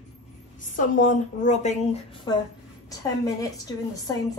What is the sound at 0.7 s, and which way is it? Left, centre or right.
A woman's voice, left.